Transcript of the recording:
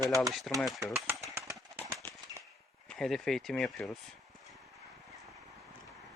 Böyle alıştırma yapıyoruz. Hedef eğitimi yapıyoruz.